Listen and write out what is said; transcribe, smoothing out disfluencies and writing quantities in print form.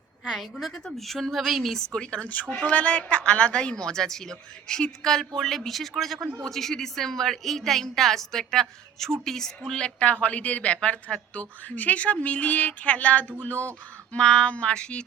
হ্যাঁ, এগুলোকে তো ভীষণভাবেই মিস করি, কারণ ছোটবেলায় একটা আলাদাই মজা ছিল। শীতকাল পড়লে, বিশেষ করে যখন 25শে ডিসেম্বর এই টাইমটা আসতো, একটা ছুটি, স্কুল একটা হলিডের ব্যাপার থাকতো, সেই সব মিলিয়ে খেলাধুলো, মা মাসি।